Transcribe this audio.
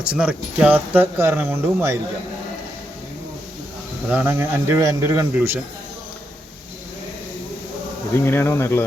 നിറയ്ക്കാത്ത കാരണം കൊണ്ടും ആയിരിക്കാം. അതാണ് അങ്ങനെ എന്റെ ഒരു കൺക്ലൂഷൻ. ഇതിങ്ങനെയാണ് വന്നിട്ടുള്ളത്.